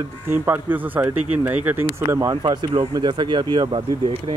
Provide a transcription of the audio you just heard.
Theme park view society की नई cutting Suleman फारसी block में, जैसा कि आप ये आबादी देख रहे हैं।